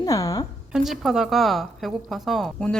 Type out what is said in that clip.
나 편집하다가 배고파서 오늘.